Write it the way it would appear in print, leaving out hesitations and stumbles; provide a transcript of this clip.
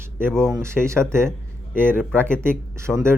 এবং সেই সাথে এর প্রাকৃতিক সৌন্দর্য।